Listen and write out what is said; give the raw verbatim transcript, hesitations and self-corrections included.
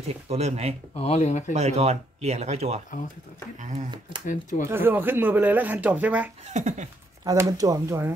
เทคตัวเริ่มไง อ๋อเรียงแล้วค่อย เปิดก่อนเรียงแล้วค่อยจั่ว อ๋อ อ่า เทิร์นจั่ว ก็คือมาขึ้นมือไปเลยแล้วคันจบใช่ไหม อาแต่มันจั่วมันจั่วนะ